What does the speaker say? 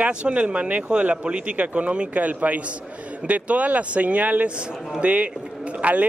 En el manejo de la política económica del país, de todas las señales de alerta.